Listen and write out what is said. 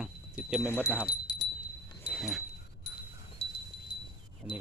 สิเต็มไปหมดนะครับ อันนี้